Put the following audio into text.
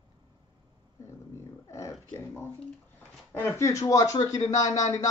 Lemieux, Evgeny Malkin. And a Future Watch rookie to 999.